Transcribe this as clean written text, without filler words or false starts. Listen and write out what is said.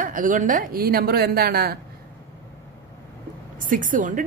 അതുകൊണ്ട് ഈ നമ്പർ എന്താണ്? 6 കൊണ്ട്.